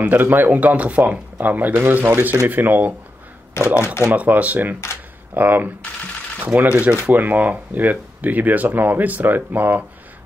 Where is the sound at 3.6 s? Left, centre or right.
Left.